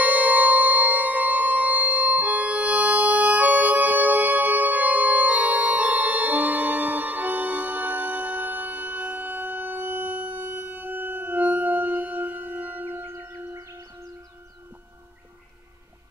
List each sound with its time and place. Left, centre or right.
0.0 s music: right
13.0 s music: right